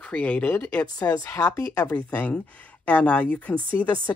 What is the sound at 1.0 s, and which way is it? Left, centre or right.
Speech, left.